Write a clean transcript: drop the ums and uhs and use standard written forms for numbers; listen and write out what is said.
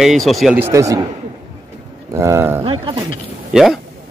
Social distancing. Nah, ya.